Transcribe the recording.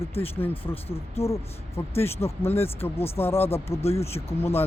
Критичну інфраструктуру. Фактично Хмельницька обласна рада, продаючи комунальне.